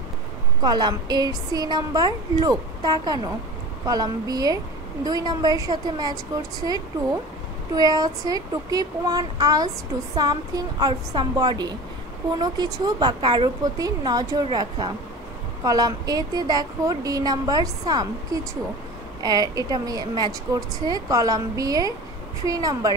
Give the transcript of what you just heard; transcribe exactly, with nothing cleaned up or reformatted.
Column এর C number look, তাকানো। Column B এর দুই নাম্বারের সাথে ম্যাচ করছে টু। টু এ আছে to keep one's eyes to something or somebody, কোনো কিছু বা কারোর প্রতি নজর রাখা। কলাম এতে দেখো ডি নাম্বার সাম, কিছু, এটা ম্যাচ করছে কলাম বি এর থ্রি নাম্বার।